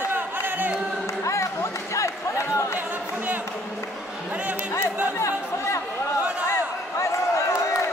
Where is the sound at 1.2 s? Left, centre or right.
Left.